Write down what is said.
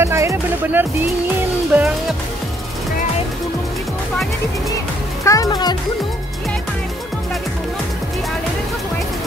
Dan airnya bener-bener dingin banget. Kayak air gunung gitu. Soalnya di sini Kak, emang air gunung? Iya, emang air gunung, dari gunung terus dialirin ke sungai-sungai.